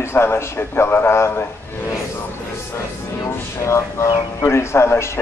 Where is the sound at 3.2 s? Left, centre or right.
Left.